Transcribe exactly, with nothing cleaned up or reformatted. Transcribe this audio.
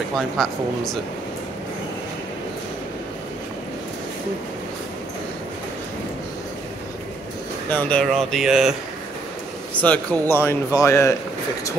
Line platforms. Down there are the uh, Circle Line via Victoria.